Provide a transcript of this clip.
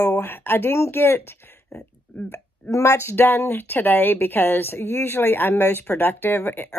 I didn't get much done today because usually I'm most productive